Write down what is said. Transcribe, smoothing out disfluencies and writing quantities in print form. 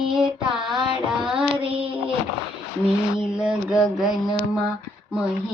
તાળા રે, નીલ ગગનમાં. મહી.